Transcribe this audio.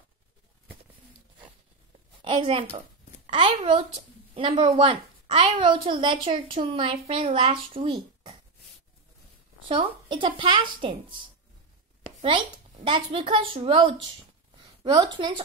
Example, I wrote, number 1, I wrote a letter to my friend last week. So, it's a past tense, right? That's because wrote. Wrote means